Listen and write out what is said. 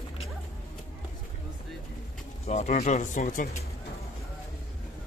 Sawa, twende, twende, songa, songa.